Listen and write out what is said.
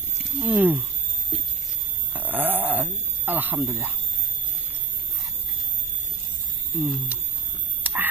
Alhamdulillah.